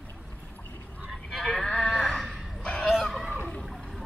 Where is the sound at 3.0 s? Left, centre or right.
Centre.